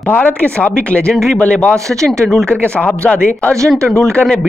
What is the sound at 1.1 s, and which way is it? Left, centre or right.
Speech, centre.